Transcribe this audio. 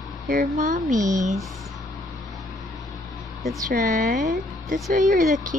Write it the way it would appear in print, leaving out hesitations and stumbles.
Your mommies. That's right. That's why you're the